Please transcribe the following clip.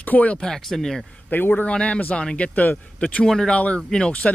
Coil packs in there. They order on Amazon and get the $200, you know, set.